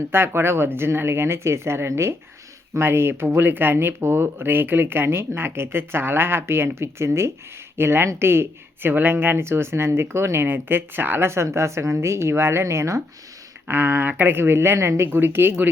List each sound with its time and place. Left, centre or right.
0.1 s speech: right
11.3 s speech: right
13.7 s speech: right